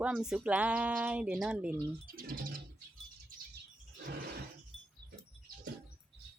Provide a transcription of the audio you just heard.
ความสุขหลาย ได้นอนเล่น